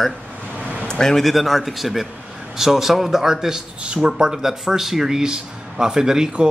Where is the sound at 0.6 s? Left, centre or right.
Right.